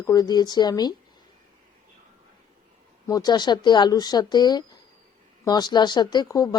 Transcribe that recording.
করে দিয়েছি আমি। মোচার সাথে, আলুর সাথে, মশলার সাথে খুব।